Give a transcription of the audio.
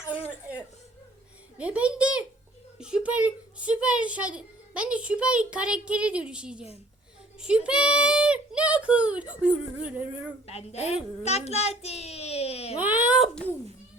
Ve ben de süper karaktere dönüşeceğim. Süper Knuckles. Ben de takla atayım. Wow.